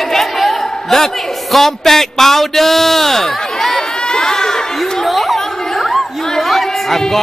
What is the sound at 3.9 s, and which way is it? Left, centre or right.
Baby cry, centre.